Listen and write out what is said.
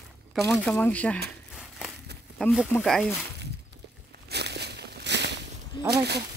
Kamang-kamang siya. Tambok man kaayo. Aray ko.